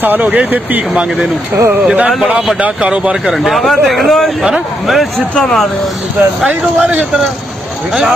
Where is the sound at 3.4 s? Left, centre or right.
Centre.